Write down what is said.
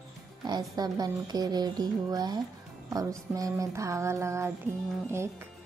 ऐसा बन के रेडी हुआ है और उसमें मैं धागा लगा दी हूँ एक।